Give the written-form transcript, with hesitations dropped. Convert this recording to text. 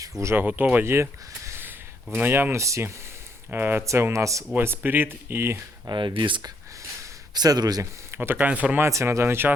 Вже готова є в наявності. Це у нас White Spirit і віск. Все, друзі, отака інформація на даний час.